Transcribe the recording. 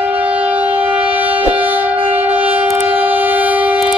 (no speech)